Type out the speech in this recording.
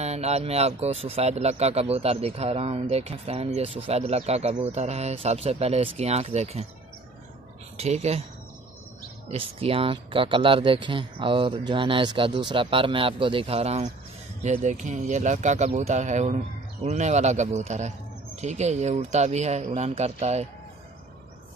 आज मैं आपको सफ़ेद लक्का कबूतर दिखा रहा हूँ। देखें फ्रेंड, ये सफ़ेद लक्का कबूतर है। सबसे पहले इसकी आंख देखें, ठीक है, इसकी आंख का कलर देखें और जो है ना इसका दूसरा पर मैं आपको दिखा रहा हूँ। ये देखें, ये लक्का कबूतर है, उड़ने वाला कबूतर है, ठीक है। ये उड़ता भी है, उड़ान करता है।